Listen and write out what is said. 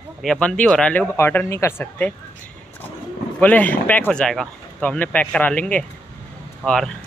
और यह बंद ही हो रहा है, लेकिन ऑर्डर नहीं कर सकते, बोले पैक हो जाएगा, तो हमने पैक करा लेंगे। और।